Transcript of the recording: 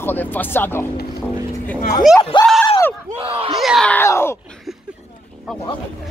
Desfasado. Yeah! Agua, agua.